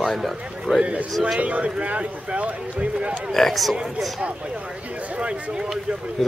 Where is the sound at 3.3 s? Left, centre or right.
Centre.